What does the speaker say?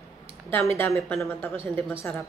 Dami-dami pa naman tapos hindi masarap.